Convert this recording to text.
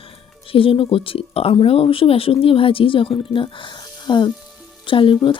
সেই জন্য করছি। আমরাও অবশ্য বেসন দিয়ে ভাজি যখন কিনা চালের গুঁড়ো।